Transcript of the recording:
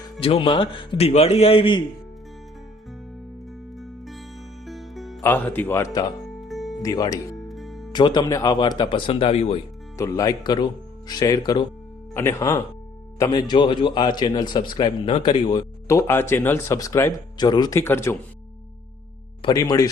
જો માં, દિવાળી આવી. આ હતી વાર્તા દિવાળી. જો તમને આ વાર્તા પસંદ આવી હોય તો લાઈક કરો, શેર કરો અને હા, તમે જો હજુ આ ચેનલ સબસ્ક્રાઇબ ન કરી હોય તો આ ચેનલ સબસ્ક્રાઇબ જરૂરથી કરજો. ફરી મળીશું.